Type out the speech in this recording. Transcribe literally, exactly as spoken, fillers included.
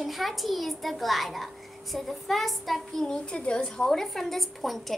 How to use the glider. So the first step you need to do is hold it from this pointed